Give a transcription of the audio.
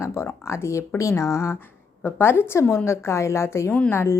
போகிறோம். அது எப்படின்னா, இப்போ பறித்த முருங்கைக்காய் எல்லாத்தையும் நல்லா